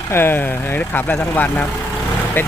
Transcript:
เออขับได้ทั้งวันนะครับ เป็น